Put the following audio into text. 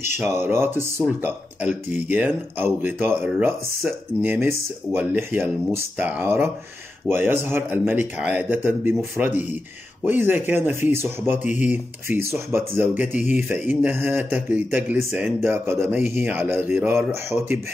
شارات السلطة، التيجان أو غطاء الرأس نمس واللحية المستعارة. ويظهر الملك عادة بمفرده، وإذا كان في صحبة زوجته فإنها تجلس عند قدميه على غرار حتب.